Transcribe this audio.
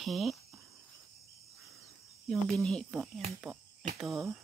Yung binhi po, yan po. Ito.